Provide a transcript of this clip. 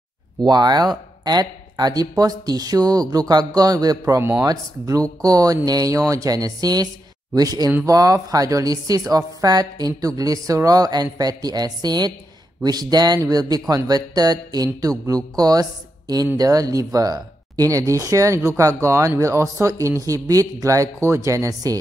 While at adipose tissue, glucagon will promote gluconeogenesis, which involves hydrolysis of fat into glycerol and fatty acid, which then will be converted into glucose in the liver. In addition, glucagon will also inhibit glycogenesis.